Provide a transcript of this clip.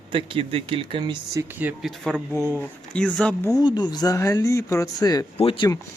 Такі декілька місць, які я підфарбовував. І забуду взагалі про це. Потім.